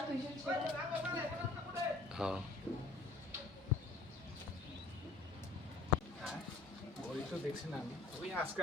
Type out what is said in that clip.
Oh. ঘড়ি তো দেখছি না আমি। ওই আজকে।